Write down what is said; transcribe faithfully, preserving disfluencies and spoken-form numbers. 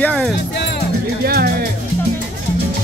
Viaje. Feliz viaje.